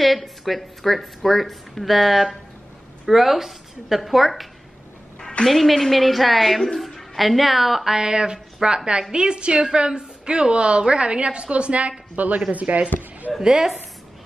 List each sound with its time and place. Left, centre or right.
0.0 s a woman's voice: centre
5.5 s a woman's voice: centre
7.9 s a woman's voice: centre; by 12.8 s right
13.4 s a woman's voice: centre